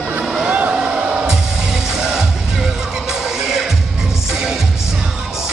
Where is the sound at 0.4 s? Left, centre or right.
Right.